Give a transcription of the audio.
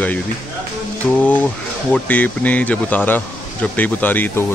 लगाई हुई थी, तो वो टेप ने जब उतारा, जब टेप उतारी तो।